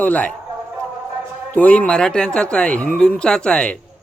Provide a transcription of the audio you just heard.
आहे, तोही मराठ्यांचाच आहे, हिंदूंचाच आहे.